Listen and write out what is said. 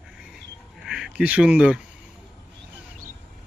কি সুন্দর।